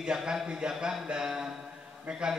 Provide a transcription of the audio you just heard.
Pijakan-pijakan dan mekanisme.